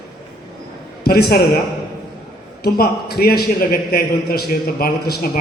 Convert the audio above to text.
ಪರಿಸರದ ತುಂಬ ಕ್ರಿಯಾಶೀಲ ವ್ಯಕ್ತಿಯಾಗಿರುವಂಥ ಶ್ರೀಯುತ ಬಾಲಕೃಷ್ಣ.